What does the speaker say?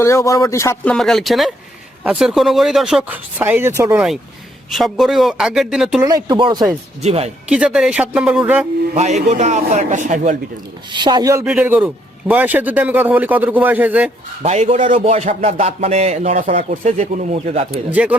চলে যাবো পরবর্তী 7 নম্বর কালেকশনে। আজকের কোনো গরুই দর্শক সাইজে ছোট নাই, সব গরুই আগের দিনের তুলনায় একটু বড় সাইজ। জি ভাই। কি জাতের এই 7 নম্বর গরুটা? ভাই, এগোটা আপনার একটা শাহিওয়াল বিটের গরু। শাহিওয়াল ব্রিডের গরু। বয়সের যদি আমি কথা বলি, কতটুকু বয়স হয়েছে? ভাই, এগোটারও বয়স আপনার দাঁত মানে নড়াচড়া করছে, যে কোনো মুহূর্তে দাঁত হয়ে যাবে। যে কোনো।